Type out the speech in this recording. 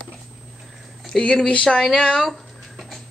Are you gonna be shy now?